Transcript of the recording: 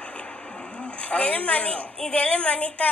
Dele manita, y dele manita.